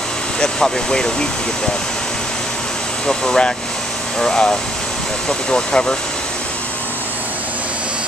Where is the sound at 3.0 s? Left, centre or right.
Centre.